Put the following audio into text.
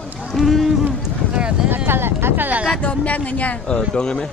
Aka domya ngenya. Dongeme.